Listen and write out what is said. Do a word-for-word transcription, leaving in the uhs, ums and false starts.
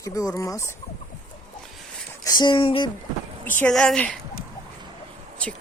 Gibi vurmaz. Şimdi bir şeyler.